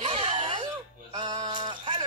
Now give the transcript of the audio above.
Hello.